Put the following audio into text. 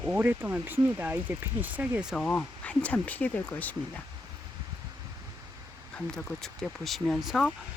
오랫동안 핍니다. 이제 피기 시작해서 한참 피게 될 것입니다. 감자꽃 축제 보시면서.